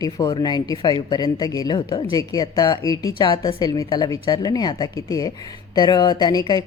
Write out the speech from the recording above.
94, 95पर्यंत गेलं होतं, जे की आता 80च्या आत असेल. मी त्याला विचारलं नाही आता किती आहे, तर त्याने काही.